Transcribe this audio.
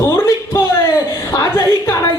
धूर निघतोय, आजही काढायचं.